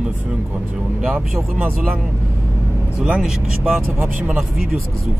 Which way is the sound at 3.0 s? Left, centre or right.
Centre.